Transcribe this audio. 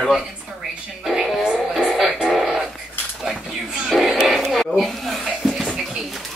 The inspiration behind this was for it to look like you. Imperfect is the key.